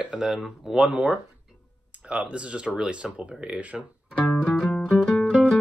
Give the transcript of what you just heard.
And then one more. This is just a really simple variation.